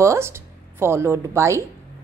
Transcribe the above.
First, followed by.